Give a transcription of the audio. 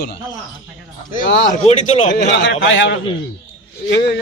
Body তো।